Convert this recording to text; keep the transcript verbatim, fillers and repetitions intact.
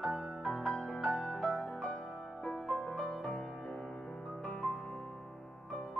(no speech)